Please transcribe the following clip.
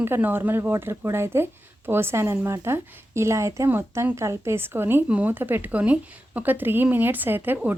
ఇంకా normal water కూడా అయితే పోసానమాట. ఇలా అయితే మొత్తం కలిపేసుకొని మూత పెట్టుకొని ఒక 3 మినిట్స్ అయితే.